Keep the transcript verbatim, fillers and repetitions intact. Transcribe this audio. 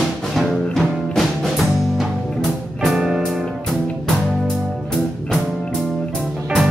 (no speech)